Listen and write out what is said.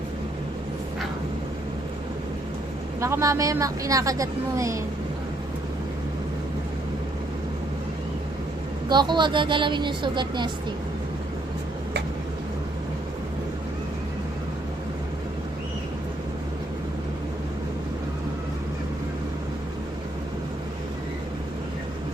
Baka mamaya kinakagat mo eh. Goku, wag gagalawin yung sugat niya, Steve.